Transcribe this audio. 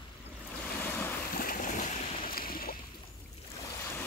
(no speech)